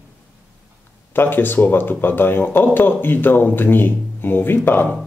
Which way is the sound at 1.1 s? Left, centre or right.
Left.